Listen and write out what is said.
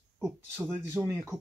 Up so that there's only a couple.